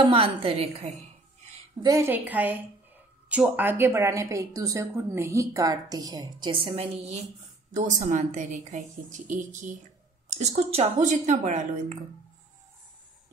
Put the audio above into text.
समांतर रेखाएं वह रेखाएं जो आगे बढ़ाने पे एक दूसरे को नहीं काटती है। जैसे मैंने ये दो समांतर रेखाएं खींची, एक ही, इसको चाहो जितना बढ़ा लो इनको।